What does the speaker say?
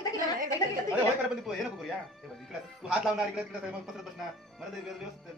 अरे होय खरं, पण ते हे नको करूया. हे बघ, इकडे तू हात लावणार, इकडे तिकडे मग पसरत बसणार. मला ते व्यवस्थित.